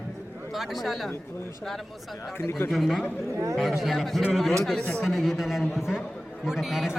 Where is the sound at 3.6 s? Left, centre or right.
Centre.